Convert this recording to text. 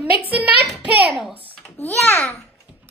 Mix and match panels. Yeah.